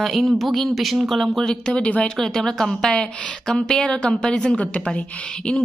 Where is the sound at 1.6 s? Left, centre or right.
Centre.